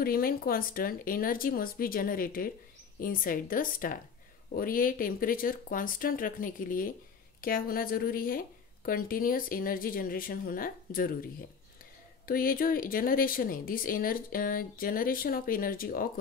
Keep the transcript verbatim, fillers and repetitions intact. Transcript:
Remain constant, energy must be generated inside the star. और ये temperature constant रखने के लिए क्या होना ज़रूरी है? Continuous energy generation होना ज़रूरी है। तो ये जो जनरेशन है, this energy generation of energy occur.